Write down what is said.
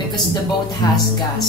Because the boat has gas.